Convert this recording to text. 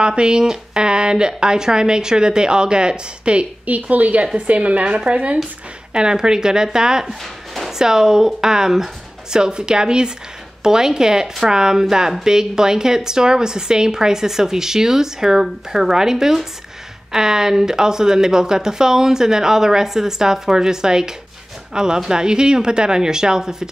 Shopping, and I try and make sure that they equally get the same amount of presents, and I'm pretty good at that. So Gabby's blanket from that big blanket store was the same price as Sophie's shoes, her riding boots. And also then they both got the phones, and then all the rest of the stuff were just like, I love that. You could even put that on your shelf if it